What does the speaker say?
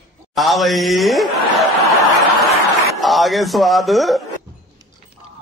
हाँ भाई, आगे स्वाद।